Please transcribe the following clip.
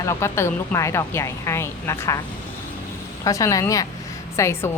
เราก็เติมลูกไม้ดอกใหญ่ให้นะคะ เพราะฉะนั้นเนี่ยใส่ส